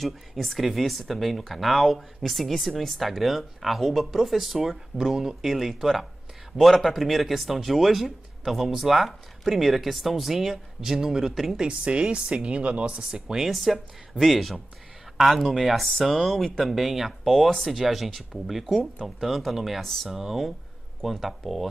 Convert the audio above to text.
Inscrevesse também no canal, me seguisse no Instagram, @professorbrunoeleitoral. Bora para a primeira questão de hoje? Então vamos lá. Primeira questãozinha de número 36, seguindo a nossa sequência. Vejam, a nomeação e também a posse de agente público. Então, tanto a nomeação quanto a posse.